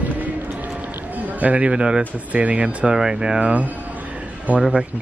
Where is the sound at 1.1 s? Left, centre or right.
Right.